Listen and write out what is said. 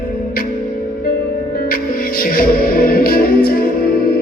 ฉันอบอุ่นและใจ